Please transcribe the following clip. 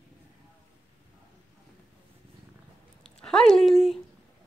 Hi, Lily.